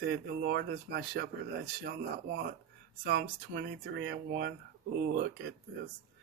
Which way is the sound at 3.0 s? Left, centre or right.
Right.